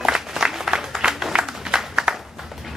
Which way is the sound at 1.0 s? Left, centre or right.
Centre.